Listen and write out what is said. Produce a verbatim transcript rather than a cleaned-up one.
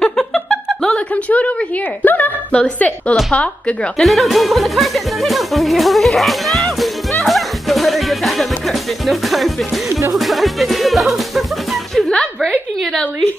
Lola, come chew it over here. Lola! Lola, sit. Lola, paw. Good girl. No, no, no, don't go on the carpet. No, no, no. Over here, over here. No! Lola! Don't let her get back on the carpet. No carpet. No carpet. Lola. She's not breaking it at least.